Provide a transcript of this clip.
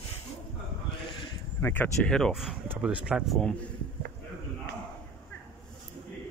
And they cut your head off on top of this platform.